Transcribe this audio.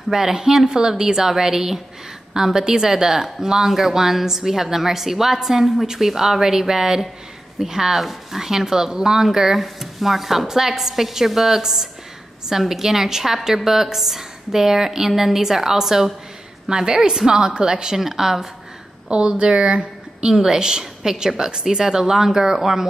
Read a handful of these already, but these are the longer ones. We have the Mercy Watson, which we've already read. We have a handful of longer, more complex picture books, some beginner chapter books there, and then these are also my very small collection of older English picture books. These are the longer or more